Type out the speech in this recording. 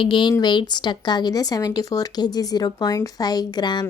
Again weight stuck ಆಗಿದೆ, 74 kg 0.5 gram.